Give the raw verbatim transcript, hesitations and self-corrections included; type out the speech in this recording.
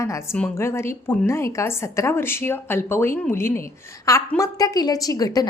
असतानाच मंगळवारी पुन्हा एका सतरा वर्षीय अल्पवयीन मुलीने आत्महत्या केल्याची घटना.